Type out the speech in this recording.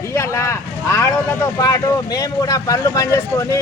ఇవాళ ఆడోళ్ళతో పాటు మేము కూడా పనులు పనిచేసుకొని.